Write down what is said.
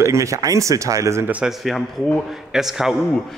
Irgendwelche Einzelteile sind. Das heißt, wir haben pro SKU.